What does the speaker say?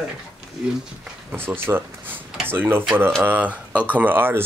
Yeah. That's what's up. So, you know, for the upcoming artists,